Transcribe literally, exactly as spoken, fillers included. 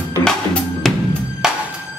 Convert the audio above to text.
(no speech)